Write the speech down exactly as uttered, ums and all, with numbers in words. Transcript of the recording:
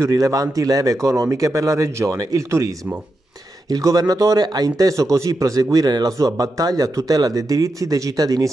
Rilevanti leve economiche per la regione, il turismo. Il governatore ha inteso così proseguire nella sua battaglia a tutela dei diritti dei cittadini.